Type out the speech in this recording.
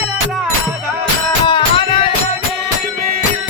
Radha.